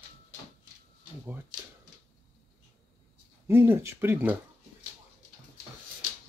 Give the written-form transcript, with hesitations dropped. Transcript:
What? Ni nič, pridna.